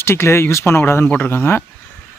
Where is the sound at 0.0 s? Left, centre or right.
Left.